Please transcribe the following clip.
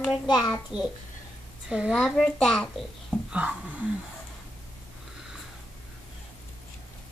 Daddy. Rubber Daddy. Oh.